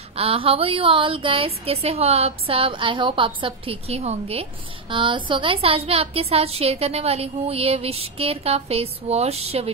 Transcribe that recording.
How are you all guys, कैसे हो आप सब? I hope आप सब ठीक ही होंगे। सो गाइस, आज मैं आपके साथ शेयर करने वाली हूँ ये विशकेयर का फेस वॉश।